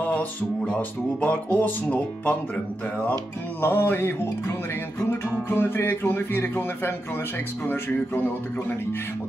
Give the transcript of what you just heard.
Sola sto bak åsen opp, han drømte at den la i hop. Kroner 1, kroner 2, kroner 3, kroner 4, kroner 5, kroner 6, kroner 7, kroner 8, kroner 9. Og